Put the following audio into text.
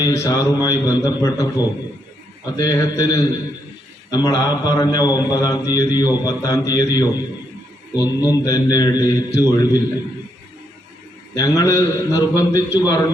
സാറുമായി ബന്ധപ്പെട്ടപ്പോൾ അദ്ദേഹത്തിന് നമ്മൾ ആ പറഞ്ഞ 9-ാം തീയതിയോ 10-ാം തീയതിയോ ഒന്നും തന്നെ ഡേറ്റ് ഒഴിവില്ല. ഞങ്ങൾ നിർബന്ധിച്ചു പറഞ്ഞു.